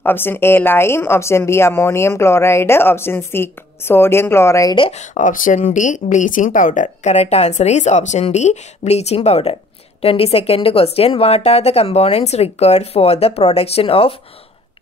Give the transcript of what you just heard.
Option A lime, option B ammonium chloride, option C sodium chloride, option D bleaching powder. Correct answer is option D bleaching powder. 22nd question, what are the components required for the production of